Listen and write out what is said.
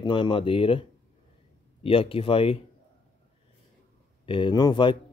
Não é madeira. E aqui vai, não vai.